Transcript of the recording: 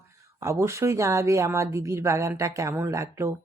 অবশ্যই জানাবে আমার দিদির বাগানটা কেমন লাগলো।